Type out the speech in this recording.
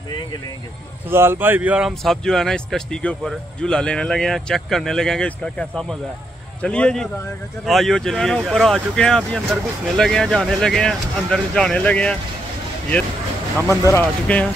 लेंगे लेंगे। फजाल भाई भी और हम सब जो है ना इस कश्ती के ऊपर झूला लेने लगे हैं, चेक करने लगे हैं कि इसका कैसा मजा है। चलिए जी आइयो, चलिए। ऊपर आ चुके हैं, अभी अंदर घुसने लगे हैं, जाने लगे हैं, अंदर जाने लगे हैं। ये हम अंदर आ चुके हैं।